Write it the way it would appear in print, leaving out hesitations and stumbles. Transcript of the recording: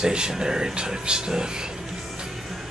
Stationary type stuff.